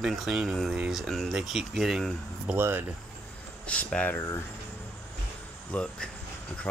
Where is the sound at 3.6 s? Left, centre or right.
Centre.